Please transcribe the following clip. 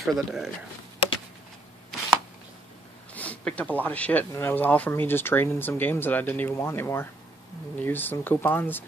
For the day. Picked up a lot of shit, and it was all from me just trading some games that I didn't even want anymore. Used some coupons.